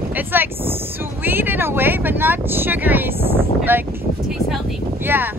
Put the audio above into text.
It's like sweet in a way, but not sugary. Like tastes healthy. Yeah.